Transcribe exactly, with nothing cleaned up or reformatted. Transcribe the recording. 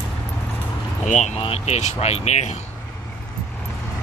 I want my ish right now.